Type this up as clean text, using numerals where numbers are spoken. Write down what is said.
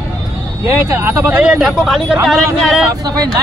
आता बघा, टेम्पो खाली करके आ रहे हैं कि नहीं आ रहे? साफसफाई नाही.